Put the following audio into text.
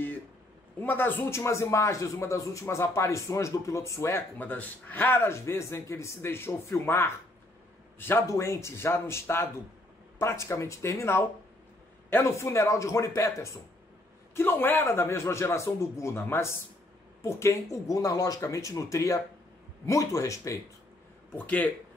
Uma das últimas imagens, uma das últimas aparições do piloto sueco, uma das raras vezes em que ele se deixou filmar, já doente, já no estado praticamente terminal, é no funeral de Ronnie Peterson, que não era da mesma geração do Gunnar, mas por quem o Gunnar, logicamente, nutria muito respeito. Porque